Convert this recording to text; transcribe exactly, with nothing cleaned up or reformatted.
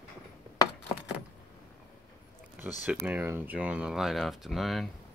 Just sitting here and enjoying the late afternoon.